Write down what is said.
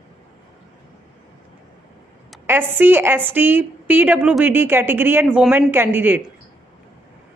SC, ST, PWBD category and women candidate.